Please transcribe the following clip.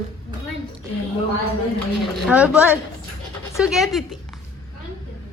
હવે બોલ, શું કહેતી હતી?